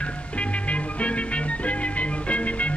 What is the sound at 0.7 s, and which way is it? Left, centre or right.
Music, left.